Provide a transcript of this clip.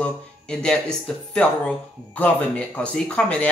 And that is the federal government, because they coming